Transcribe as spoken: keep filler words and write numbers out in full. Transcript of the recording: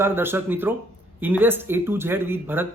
દર્શક મિત્રો, Invest A to Z with Bharat.